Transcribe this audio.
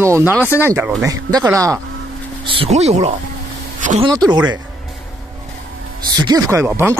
鳴らせないんだろうね。だから、すごいよ、ほら。深くなっとる、これ。すげえ深いわ。バンク。